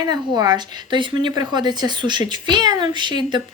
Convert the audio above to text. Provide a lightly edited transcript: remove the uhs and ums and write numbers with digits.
Гуаш. Тобто мені приходиться сушити феном ще й.